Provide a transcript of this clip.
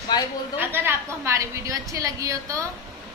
Bye बोल दो। अगर आपको हमारी वीडियो अच्छी लगी हो तो।